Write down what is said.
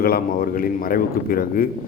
கலாம் அவர்களின் மறைவுக்கு பிறகு.